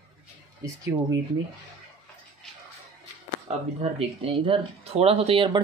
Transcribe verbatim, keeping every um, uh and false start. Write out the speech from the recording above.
इसकी हो गई इतनी। अब इधर देखते हैं, इधर थोड़ा सा तो यार बढ़।